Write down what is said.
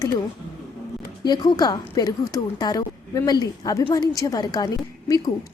ఎక్కువగా పెరుగుతూ ఉంటారు. మిమ్మల్ని అభిమానించేవారు కానీ మీకు